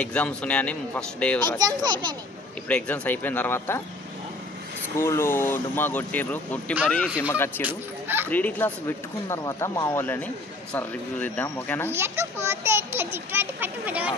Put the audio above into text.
Exams ఉన్నాయని first day. ఇప్పుడు exams అయిపోయిన తర్వాత స్కూలు డుమ్మా కొట్టిర్రు, కొట్టి మరీ సినిమాకి వచ్చిర్రు. 3D class పెట్టుకున్న తర్వాత మా వాళ్ళని ఒకసారి రివ్యూ ఇద్దాం, ఓకేనా? ఇయ్యకపోతే ఇట్లా జిట్టు పట్టు.